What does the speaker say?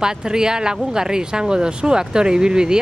Patria lagungarri izango duzu aktore ibilbidean.